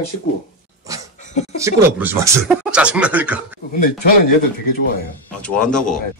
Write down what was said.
19. 19라 부르지 마세요. 짜증나니까. 근데 저는 얘들 되게 좋아해요. 아, 좋아한다고? 네.